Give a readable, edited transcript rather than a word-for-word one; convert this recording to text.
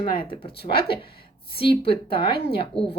Починаєте працювати, ці питання у